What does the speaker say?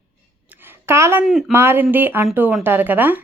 కాలం మారింది అంటూ ఉంటారు కదా.